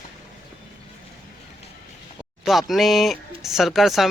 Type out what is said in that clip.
તો આપની સરકાર સામે.